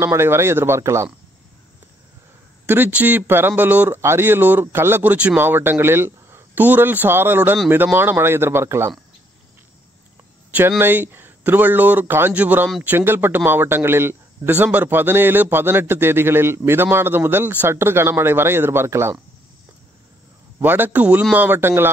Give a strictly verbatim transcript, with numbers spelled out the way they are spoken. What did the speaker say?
கனமழை வரை எதிர்பார்க்கலாம். திருச்சி, பெரம்பலூர், அரியலூர், கள்ளக்குறிச்சி மாவட்டங்களில் தூறல் சாரலுடன் மிதமான மழை எதிர்பார்க்கலாம். சென்னை, திருவள்ளூர், காஞ்சிபுரம், செங்கல்பட்டு மாவட்டங்களில் டிசம்பர் பதினேழு, பதினெட்டு தேதிகளில் மிதமானது முதல் சற்று கனமழை வரை எதிர்பார்க்கலாம். வடக்கு உள் மாவட்டங்களான